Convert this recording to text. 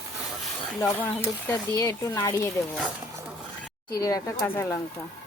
লবণ হলুদটা দিয়ে একটু নাড়িয়ে দেব। চিড়ে রাখা কাঁচা লঙ্কা।